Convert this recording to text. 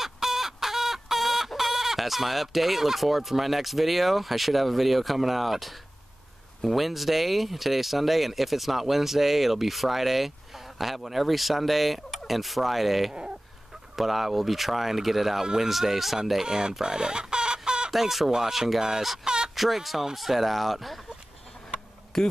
That's my update. Look forward for my next video. I should have a video coming out Wednesday. Today's Sunday, and if it's not Wednesday, it'll be Friday. I have one every Sunday and Friday, but I will be trying to get it out Wednesday, Sunday, and Friday. Thanks for watching, guys. Drake's Homestead out.